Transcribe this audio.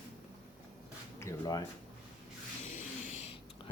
เรียบร้อย